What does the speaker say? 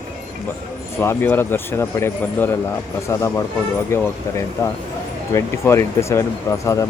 ಸ್ವಾಮಿಯವರ ದರ್ಶನ ಪಡೆಯೋಕ್ಕೆ ಬಂದವರೆಲ್ಲ ಪ್ರಸಾದ ಮಾಡ್ಕೊಂಡು ಹೋಗೇ ಹೋಗ್ತಾರೆ ಅಂತ 24x7 ಪ್ರಸಾದ.